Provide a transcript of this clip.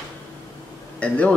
And there